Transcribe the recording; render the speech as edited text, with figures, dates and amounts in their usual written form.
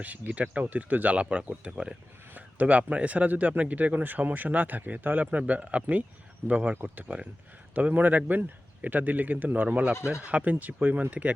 গিটারটা অতিরিক্ত জ্বালাপোড়া করতে পারে। তবে আপনার এছাড়া যদি আপনার গিটারে কোনো সমস্যা না থাকে তাহলে আপনি ব্যবহার করতে পারেন। তবে মনে রাখবেন, এটা দিলে কিন্তু নর্মাল আপনার হাফ ইঞ্চি পরিমাণ থেকে 1